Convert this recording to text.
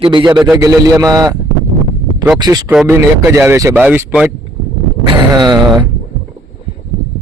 કે બીજા બધા ગેલેલિયામાં પ્રોક્સિસ્ટ્રોબિન એક જ આવે છે, 22.